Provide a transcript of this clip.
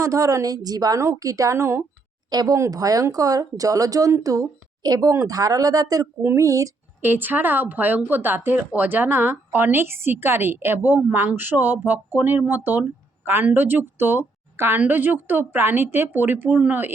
ধরনের জীবাণু, কীটাণু এবং ভয়ঙ্কর জলজন্তু এবং ধারালো দাঁতের কুমির। এছাড়াও ভয়ঙ্কর দাঁতের অজানা অনেক শিকারি এবং মাংস ভক্ষণের মতন কাণ্ডযুক্ত প্রাণীতে পরিপূর্ণ।